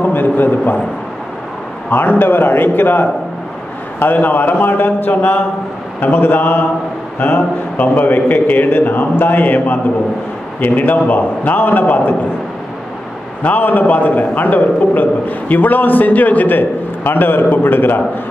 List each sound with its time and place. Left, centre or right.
0.0 s a sound: left
1.9 s a man's voice: left
13.4 s a man's voice: left